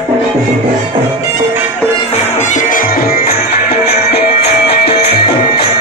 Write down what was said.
(no speech)